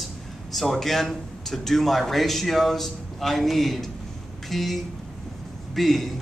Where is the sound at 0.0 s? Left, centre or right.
Centre.